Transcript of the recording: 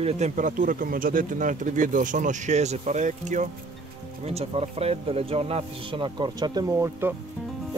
Le temperature, come ho già detto in altri video, sono scese parecchio, comincia a far freddo, le giornate si sono accorciate molto.